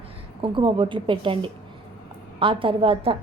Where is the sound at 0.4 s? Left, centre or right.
Centre.